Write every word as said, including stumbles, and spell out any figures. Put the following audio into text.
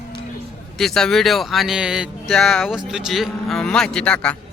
तिचा व्हिडिओ आणि त्या वस्तूची अं, माहिती टाका.